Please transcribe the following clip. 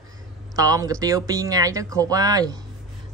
តមកាទៀវ2ថ្ងៃទៅគ្រប់ហើយ។